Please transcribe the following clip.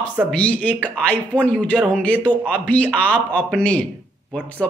आप सभी एक आईफोन यूजर होंगे तो अभी आप अपने व्हाट्सएप।